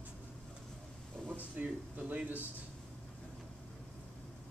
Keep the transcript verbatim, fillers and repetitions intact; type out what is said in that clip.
But what's the, the latest?